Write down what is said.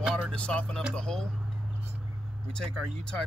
Water to soften up the hole. We take our U-type.